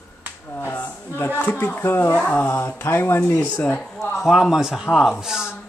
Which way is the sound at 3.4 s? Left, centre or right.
Centre.